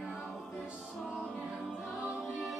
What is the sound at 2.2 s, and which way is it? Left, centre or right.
Music, centre.